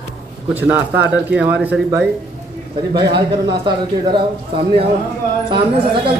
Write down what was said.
कुछ नाश्ता ऑर्डर किए हमारे शरीफ भाई। शरीफ भाई हाय करो, नाश्ता ऑर्डर किए, इधर आओ, सामने आओ, सामने से शकल।